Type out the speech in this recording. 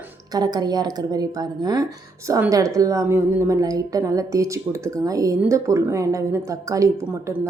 கரை கரையாக இருக்கிற மாதிரி பாருங்கள். ஸோ அந்த இடத்துல எல்லாமே வந்து இந்த மாதிரி லைட்டாக நல்லா தேய்ச்சி கொடுத்துக்கோங்க. எந்த பொருளுமே வேண்டாம், வெறும் தக்காளி உப்பு மட்டும் இருந்தால்.